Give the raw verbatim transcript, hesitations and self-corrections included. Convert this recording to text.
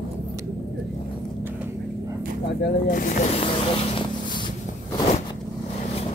Adalah yang tidak.